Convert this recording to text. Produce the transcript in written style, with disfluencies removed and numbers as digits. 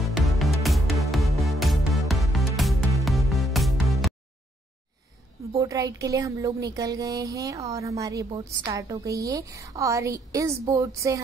Boat ride के लिए हम लोग निकल गए हैं और हमारी बोट स्टार्ट हो गई है। और इस बोट से।